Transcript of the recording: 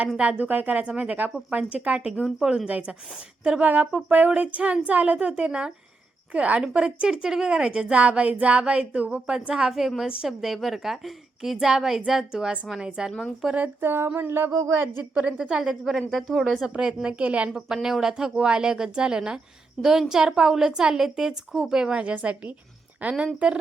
आणि दादू काय करायचं माहिती आहे का, पप्पांचे काटे घेऊन पळून जायचा. तर बघा पप्पा एवढे छान चालत होते ना, आणि परत चिडचिड बी करायचे, जा बाई जा बाई तू. पप्पांचा हा फेमस शब्द आहे बरं का, की जा बाई जा तू असं म्हणायचं. आणि मग परत म्हणलं बघूयात जिथपर्यंत चालते तिथपर्यंत थोडंसं प्रयत्न केले. आणि पप्पांना एवढा थकवा आल्यागत झालं ना, 2-4 पावलं चालले तेच खूप आहे माझ्यासाठी. आणि नंतर.